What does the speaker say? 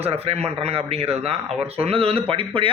சாரை ஃப்ரேம் பண்ணுறாங்க அப்படிங்கிறது தான். அவர் சொன்னது வந்து படிப்படியாக.